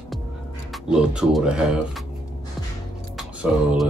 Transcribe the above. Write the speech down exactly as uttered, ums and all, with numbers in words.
little tool to have. So.